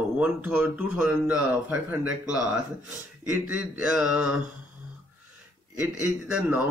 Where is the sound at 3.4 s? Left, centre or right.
Centre.